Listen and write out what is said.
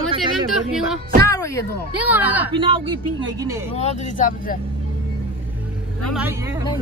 ꯌꯦꯡꯉꯣ꯫ ꯆꯥꯔꯣꯏꯌꯦ ꯑꯗꯣ꯫ ꯌꯦꯡꯉꯣ ꯍꯥꯏꯔꯒ꯫ ꯄꯤꯅꯥꯎꯒꯤ ꯄꯤꯛꯏꯉꯩꯒꯤꯅꯦ꯫ ꯑꯣ, ꯑꯗꯨꯗꯤ ꯆꯥꯕꯁꯦ꯫